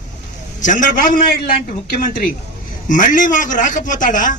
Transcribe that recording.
చంద్రబాబు నాయుడు లాంటి ముఖ్యమంత్రి మళ్ళీ మాకు రాకపోతాడా?